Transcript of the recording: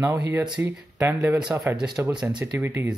Now here see 10 levels of adjustable sensitivity is